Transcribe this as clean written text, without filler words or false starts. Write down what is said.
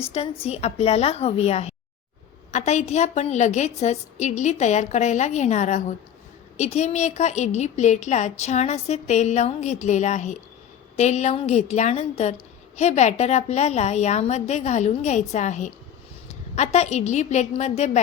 Consistency आपल्याला हवी आहे. आता इथे आपण लगेचच इडली तयार करायला घेणार आहोत. इथे मी एका इडली प्लेटला छान असे तेल लावून घेतलेलं आहे. तेल लावून घेतल्यानंतर हे बॅटर आपल्याला यामध्ये घालून घ्यायचं आहे. आता इडली प्लेटमध्ये.